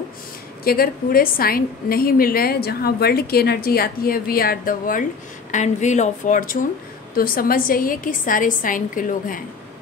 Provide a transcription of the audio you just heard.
कि अगर पूरे साइन नहीं मिल रहे हैं, जहां वर्ल्ड की एनर्जी आती है, we are the world and wheel of fortune, तो समझ जाइए कि सारे साइन के लोग हैं।